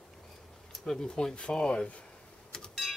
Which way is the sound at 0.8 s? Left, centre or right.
Centre.